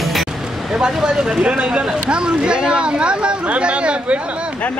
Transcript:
Ma'am रुक जाइए, ma'am ma'am रुक जाइए।